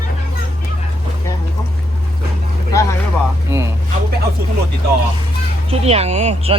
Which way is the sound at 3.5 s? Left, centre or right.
Centre.